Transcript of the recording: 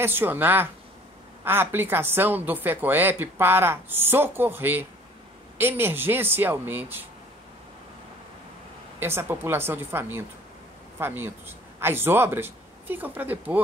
Direcionar a aplicação do FECOEP para socorrer emergencialmente essa população de famintos. As obras ficam para depois.